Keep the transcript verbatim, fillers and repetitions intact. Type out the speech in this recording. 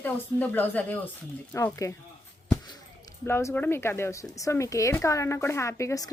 వస్తుందో బ్లౌజ్ అదే వస్తుంది. ఓకే, బ్లౌజ్ కూడా మీకు అదే వస్తుంది. సో మీకు ఏది కావాలన్నా కూడా హ్యాపీగా.